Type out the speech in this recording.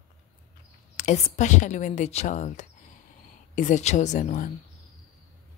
Especially when the child is a chosen one.